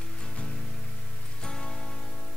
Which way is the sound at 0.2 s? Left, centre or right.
Centre.